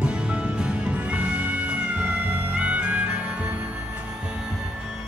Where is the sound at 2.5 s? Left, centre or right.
Right.